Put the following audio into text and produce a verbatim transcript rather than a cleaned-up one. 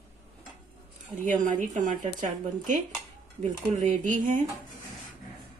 और ये हमारी टमाटर चाट बनके बिल्कुल रेडी है।